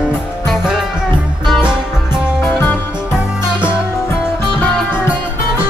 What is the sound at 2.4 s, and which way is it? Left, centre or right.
Music, left.